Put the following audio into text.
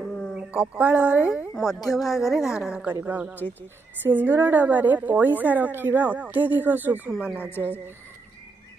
କପାଳରେ ମଧ୍ୟଭାଗରେ ଧାରଣ କରିବା ଉଚିତ। ସିନ୍ଦୁର ଡବାରେ ପଇସା ରଖିବା ଅତ୍ୟଧିକ ଶୁଭ ମାନାଯାଏ।